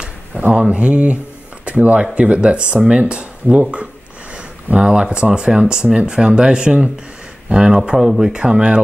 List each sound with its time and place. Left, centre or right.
0.0 s a sound: right
1.7 s speech: right
4.6 s speech: centre